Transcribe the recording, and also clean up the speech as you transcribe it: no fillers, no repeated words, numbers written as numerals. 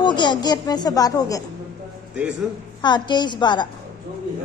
हो गया, गेट में से बात हो गया। 23? हाँ, 23/12।